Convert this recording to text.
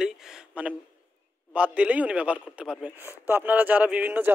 মানে বাদ দিলেই উনি ব্যবহার করতে পারবে। তো আপনারা যারা বিভিন্ন